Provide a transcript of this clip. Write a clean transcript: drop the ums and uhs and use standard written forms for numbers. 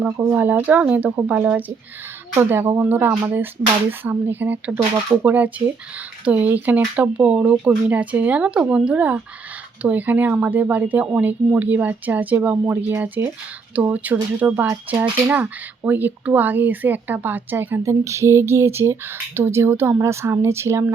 তোমরা খুব ভালো আছো, আমি তো খুব ভালো আছি। তো দেখো বন্ধুরা, আমাদের বাড়ির সামনে এখানে একটা ডোবা পুকুর আছে। তো এইখানে একটা বড় কুমির আছে, জানো তো বন্ধুরা। তো এখানে আমাদের বাড়িতে অনেক মুরগি বাচ্চা আছে বা মুরগি আছে। তো ছোট ছোট বাচ্চা আছে না, ওই একটু আগে এসে একটা বাচ্চা এখান থেকে খেয়ে গিয়েছে। তো যেহেতু আমরা সামনে ছিলাম না।